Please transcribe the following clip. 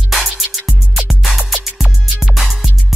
(no speech)